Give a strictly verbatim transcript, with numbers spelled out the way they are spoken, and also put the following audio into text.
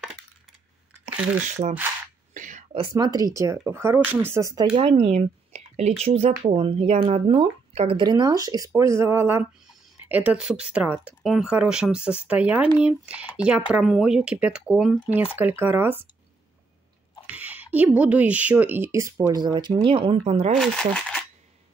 Вышло. Смотрите, в хорошем состоянии лечузапон. Я на дно, как дренаж, использовала этот субстрат. Он в хорошем состоянии. Я промою кипятком несколько раз и буду еще использовать. Мне он понравился.